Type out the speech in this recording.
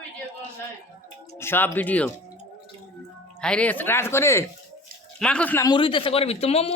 সব video. High রে, রাত করে মাখস না, মুড়িতেছে করে ভিতর। মোমো।